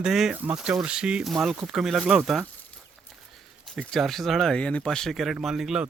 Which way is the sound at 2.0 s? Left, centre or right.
Right.